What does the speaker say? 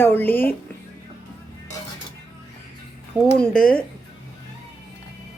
உள்ளி, பூண்டு.